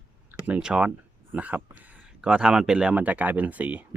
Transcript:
1 ช้อนนะครับ ก็ถ้ามันเป็นแล้วมันจะกลายเป็นสี